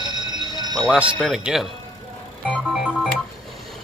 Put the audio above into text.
My last spin again.